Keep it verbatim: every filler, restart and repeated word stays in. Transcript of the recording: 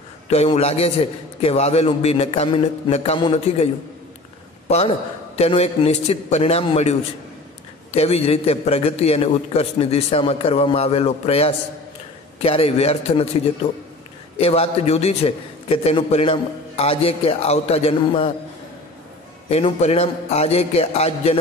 તો એવું લાગે છે કે વાવેલું બી નકામી નકામું નથી ગયું, પણ તેનું એક નિશ્ચિત પરિણામ મળ્યું છે. તેવી જ રીતે પ્રગતિ અને ઉત્કર્ષની દિશામાં કરવામાં આવેલો પ્રયાસ ક્યારેય વ્યર્થ નથી જતો. એ વાત જુદી છે કે તેનું પરિણામ આજે કે આવતા જન્મમાં એનું પરિણામ આજે કે આ જ જન્મ.